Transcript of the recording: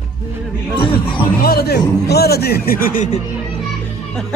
Ora.